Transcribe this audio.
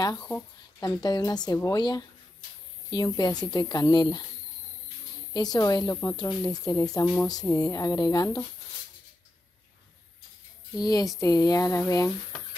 Ajo, la mitad de una cebolla y un pedacito de canela. Eso es lo que nosotros le estamos agregando. Y ya la vean.